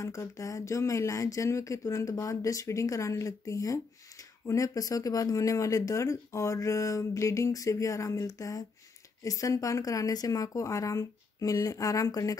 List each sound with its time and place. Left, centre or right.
0.0 s speech: left